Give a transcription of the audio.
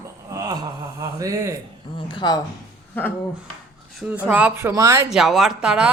আরে খাও। শুধু সব সময় যাওয়ার তাড়া।